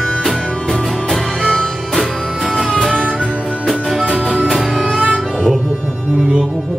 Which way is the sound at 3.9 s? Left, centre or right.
Centre.